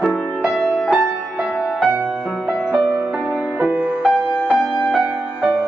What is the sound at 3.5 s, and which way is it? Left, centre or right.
Music, right.